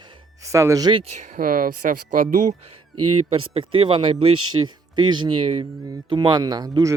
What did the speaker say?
Все лежить, все в складу, і перспектива найближчі тижні туманна, дуже.